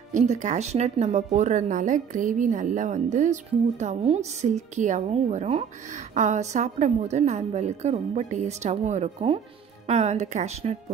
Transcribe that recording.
இந்த கேஷ்நட் நம்ம போடுறதுனால கிரேவி நல்லா வந்து ஸ்மூத்தாகவும் சில்கியாகவும் வரும். சாப்பிடும் போது நம்மளுக்கு ரொம்ப டேஸ்ட்டாகவும் இருக்கும் அந்த கேஷ்நட்.